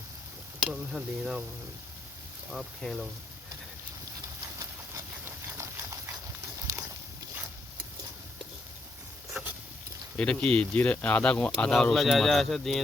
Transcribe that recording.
হ্যাঁ, দিয়ে দাও, সব খেয়ে নেবো। এটা কি জিরে, আদা, আদা রসুন মশলা যা যা বাটা। আছে দিয়ে।